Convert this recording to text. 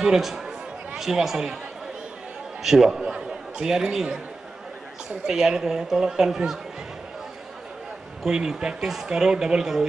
सूरज, Shiva, sorry. Shiva. तैयारी नहीं है? सर तैयारी तो है, थोड़ा कंफ्यूज। कोई नहीं, प्रैक्टिस करो, डबल करो।